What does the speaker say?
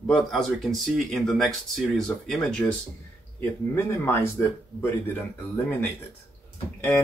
But as we can see in the next series of images, it minimized it, but it didn't eliminate it. And